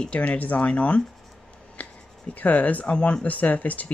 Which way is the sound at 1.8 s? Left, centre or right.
Left.